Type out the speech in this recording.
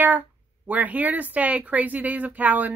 We're here to stay. Crazy Days of Kallan.